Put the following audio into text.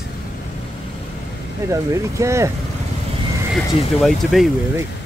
They don't really care, which is the way to be, really.